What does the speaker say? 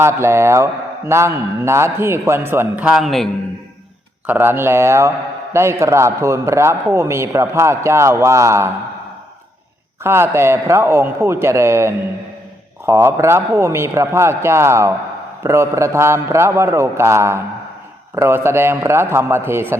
แล้วนั่งณที่ควรส่วนข้างหนึ่ง ครั้นแล้วได้กราบทูลพระผู้มีพระภาคเจ้าว่า ข้าแต่พระองค์ผู้เจริญ ขอพระผู้มีพระภาคเจ้า โปรดประทานพระวโรกาส โปรดแสดงพระธรรมเทศ